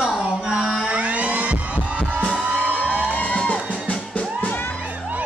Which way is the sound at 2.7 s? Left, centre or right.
Left.